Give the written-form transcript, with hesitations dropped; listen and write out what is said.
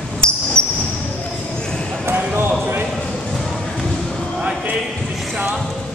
Not bad at all, Trey. All right, Katie, just shot.